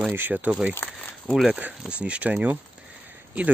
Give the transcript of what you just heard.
Wojnie Światowej uległ zniszczeniu i do